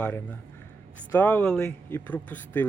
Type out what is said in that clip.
Вставили і пропустили.